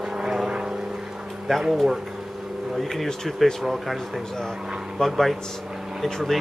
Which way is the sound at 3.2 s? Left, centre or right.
Centre.